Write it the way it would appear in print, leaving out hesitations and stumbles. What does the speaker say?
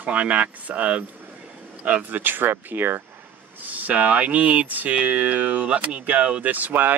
Climax of the trip here. So I need to let me go this way.